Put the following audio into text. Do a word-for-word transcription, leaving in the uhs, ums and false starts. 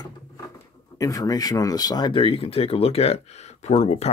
Information on the side there you can take a look at. Portable power.